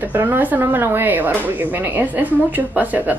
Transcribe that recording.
Pero no, esta no me la voy a llevar porque viene, es mucho espacio acá.